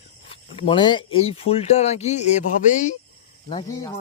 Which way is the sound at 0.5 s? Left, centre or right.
Left.